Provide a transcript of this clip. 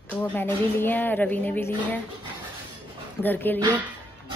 तो मैंने भी ली है, रवि ने भी ली है घर के लिए।